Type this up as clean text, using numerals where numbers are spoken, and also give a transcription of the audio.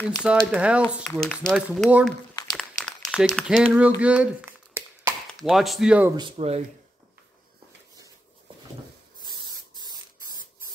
Inside the house where it's nice and warm. Shake the can real good. Watch the overspray.